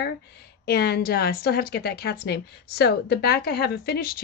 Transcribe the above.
And I still have to get that cat's name. So the back I haven't finished.